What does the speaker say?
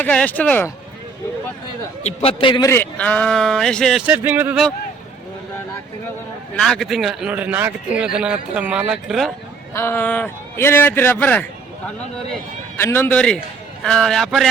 ಎಷ್ಟದ? 25 ಮರಿ. ಎಷ್ಟೆಷ್ಟು ತಿಂಗಳದ? 4 ತಿಂಗಳ ನೋಡ್ರಿ. 4 ತಿಂಗಳ ದನ ಹತ್ರ ಮಾಲಕರು. ಏನು ಹೇಳ್ತೀರಿ ವ್ಯಾಪಾರ? 11.5. ವ್ಯಾಪಾರ.